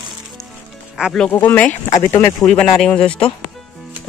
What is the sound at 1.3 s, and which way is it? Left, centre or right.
Speech, left.